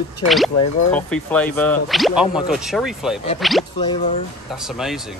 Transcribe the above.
Cherry flavor. Coffee flavor. Coffee flavor. Oh my god, cherry flavor. Apricot flavor. That's amazing.